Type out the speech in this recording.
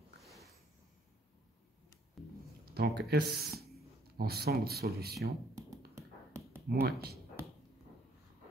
Donc S, ensemble de solutions, moins I.